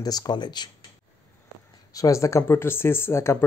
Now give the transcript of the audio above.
This college. So as the computer